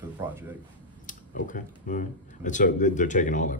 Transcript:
For the project. Okay, all right. And so they're taking all that